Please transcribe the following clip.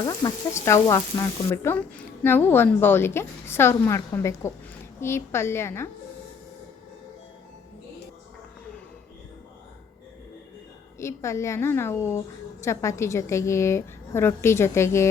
ಮತ್ತು stove off ಮಾಡ್ಕೊಂಬಿಟ್ಟು ನಾವು ಒಂದು ಬೌಲಿಗೆ ಸರ್ವ್ ಮಾಡ್ಕೊಬೇಕು. ಈ ಪಲ್ಯನ ನಾವು ಚಪಾತಿ ಜೊತೆಗೆ, ರೊಟ್ಟಿ ಜೊತೆಗೆ.